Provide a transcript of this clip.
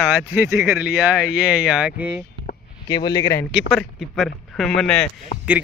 हाथ नीचे कर लिया। ये है यहाँ के बोले कर कीपर, कीपर मैंने।